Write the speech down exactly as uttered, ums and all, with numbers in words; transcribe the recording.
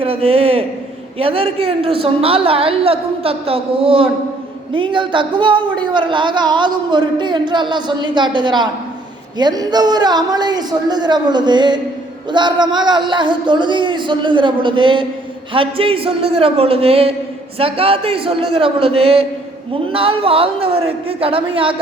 எதற்கு என்று சொன்னால் லஅல்லகும் தத்தகூன், நீங்கள் தக்குவா உடையவர்களாக ஆகும் பொருட்டு என்று அல்லாஹ் சொல்லி காட்டுகிறான். எந்த ஒரு அமலை சொல்லுகிற பொழுது, உதாரணமாக அல்லாஹ் தொழுகையை சொல்லுகிற பொழுது, ஹஜ்ஜை சொல்லுகிற பொழுது, ஜகாத்தை சொல்லுகிற பொழுது, முன்னால் வாழ்ந்தவருக்கு கடமையாக்க.